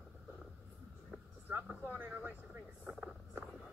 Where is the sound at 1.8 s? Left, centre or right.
Right.